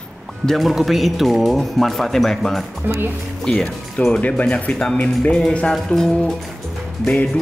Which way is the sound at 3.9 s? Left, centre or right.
Centre.